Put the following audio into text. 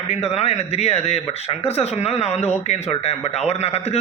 அப்படின்றதுனால எனக்கு தெரியாது. பட் சங்கர் சார் சொன்னாலும் நான் வந்து ஓகேன்னு சொல்லிட்டேன். பட் அவர் நான் கற்றுக்கிறது.